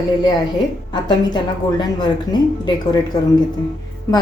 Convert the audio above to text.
झालेले आहेत. आता मी त्याला गोल्डन वर्कने डेकोरेट करून घेते.